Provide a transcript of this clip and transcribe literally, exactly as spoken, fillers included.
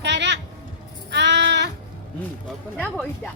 കര. ആ. ഞാൻ പോയില്ല.